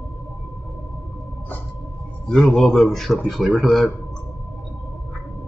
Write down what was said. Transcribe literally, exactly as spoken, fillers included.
There's a little bit of a shrimpy flavor to that.